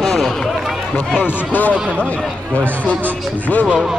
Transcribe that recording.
The first score tonight was 6-0.